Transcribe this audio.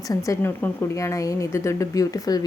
Sunset ನೋಡ್ಕೊಂಡು ಕುಡಿಯೋಣ, ಏನಿದು ದೊಡ್ಡ ಬ್ಯೂಟಿಫುಲ್.